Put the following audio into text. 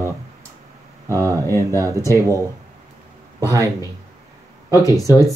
in the table behind me. Okay, so it's